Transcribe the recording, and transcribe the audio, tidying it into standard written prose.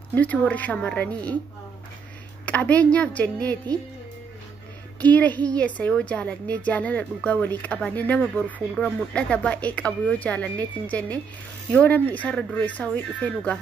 Nuti warri shamarranii qabeenyaaf jenneeti dhiira hiyyeessa yoo jaalannee, jaalala dhugaa walii qabaanne, nama boru fuuldura mul'ata baay'ee qabu yoo jaalanneetiin jenne, yoo namni isarra dureessaa wayii dhufee nu gaafa.